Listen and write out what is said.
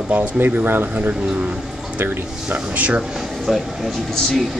Bottles, maybe around 130, not real sure. But as you can see,